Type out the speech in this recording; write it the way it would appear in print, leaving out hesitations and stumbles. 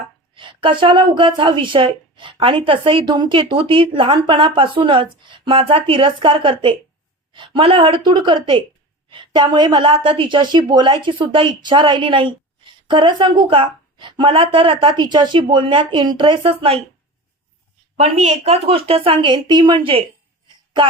कशाला उगाच हा विषय. आणि तसंही धूमकेतू ती लहानपणापासूनच माझा तिरस्कार करते, मला हडतूड करते. त्यामुळे मला आता तिच्याशी बोलायची सुद्धा इच्छा राहिली नाही. खरं सांगू का, मला तर आता तिच्याशी बोलण्यात इंटरेस्टच नाही. पण मी एकच गोष्ट सांगेन, ती म्हणजे.